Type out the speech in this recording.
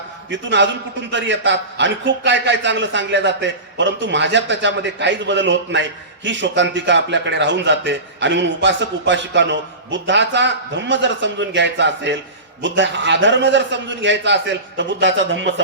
तिथून अजून कुठून तरी येतात आणि खूप काय काय चांगलं सांगल्या जाते, परंतु माझ्यात त्याच्यामध्ये काहीच बदल होत नाही. ही शोकांतिका आपल्याकडे राहून जाते. आणि म्हणून उपासक उपासिकानो, बुद्धाचा धम्म जर समजून घ्यायचा असेल, बुद्ध अधर्म जर समजून घ्यायचा असेल, तर बुद्धाचा धम्म.